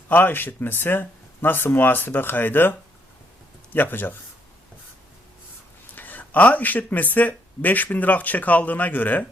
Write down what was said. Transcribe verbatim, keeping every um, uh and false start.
A işletmesi nasıl muhasebe kaydı yapacak? A işletmesi beş bin liralık çek aldığına göre.